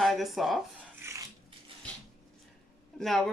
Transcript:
Tie this off. Now we're